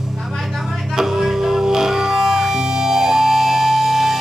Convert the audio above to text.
Давай, давай, давай, давай!